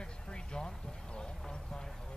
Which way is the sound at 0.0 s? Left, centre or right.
Left.